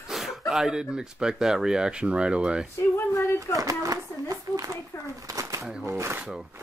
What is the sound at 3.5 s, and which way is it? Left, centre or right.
Speech, right.